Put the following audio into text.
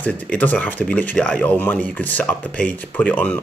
It doesn't have to be literally at your own money. You could set up the page, put it on.